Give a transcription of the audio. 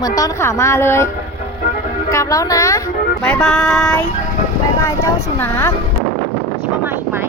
เหมือนตอนขามาเลย กลับแล้วนะ bye bye bye bye เจ้าสุนัข คิดว่ามาอีกไหม